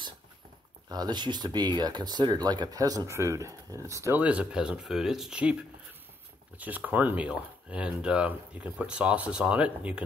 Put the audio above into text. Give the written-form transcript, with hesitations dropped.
This used to be considered like a peasant food, and it still is a peasant food. It's cheap. It's just cornmeal, and you can put sauces on it. You can